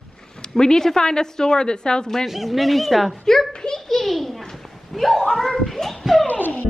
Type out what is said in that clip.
We need to find a store that sells mini stuff. You're peeking. You are peeking.